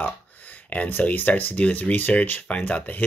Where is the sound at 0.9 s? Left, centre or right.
Left.